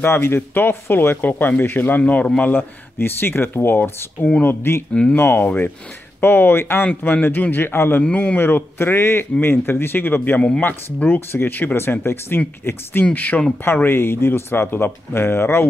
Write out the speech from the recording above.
Davide Toffolo. Eccolo qua invece la normal di Secret Wars 1 di 9. Poi Ant-Man giunge al numero 3, mentre di seguito abbiamo Max Brooks che ci presenta Extinction Parade, illustrato da Raul.